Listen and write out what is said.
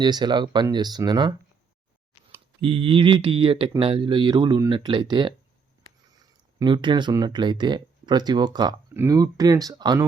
చేసేలాగా పనిచేస్తుందినా. ఈ EDTA టెక్నాలజీలో ఎరువులు ఉన్నట్లయితే, న్యూట్రియంట్స్ ఉన్నట్లయితే ప్రతి ఒక్క న్యూట్రియంట్స్ అణు.